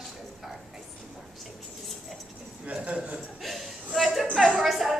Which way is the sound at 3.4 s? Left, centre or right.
Centre.